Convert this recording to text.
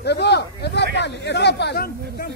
Εδώ, εδώ πάλι, εδώ πάλι.